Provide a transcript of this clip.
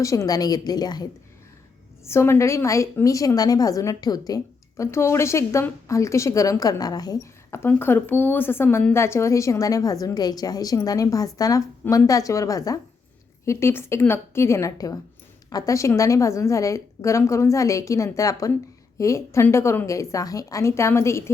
शेंगदाणे घेतलेले आहेत. सो मंडळी, मी शेंगदाणे भाजूनच ठेवते, पण थोडेसे एकदम हलकेसे गरम करणार आहे. आपण खरपूस असं मंद आचेवर हे शेंगदाणे भाजून घ्यायचे आहे. शेंगदाणे भाजताना मंद आचेवर भाजा, ही टिप्स एक नक्की ध्यानात ठेवा. आता शेंगदाणे भाजून झाले, गरम करून झाले की नंतर आपण हे थंड करून घ्यायचं आहे आणि त्यामध्ये इथे.